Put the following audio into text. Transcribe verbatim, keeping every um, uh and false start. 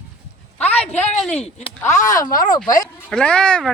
હાય family, આ મારો ભાઈ. એટલે.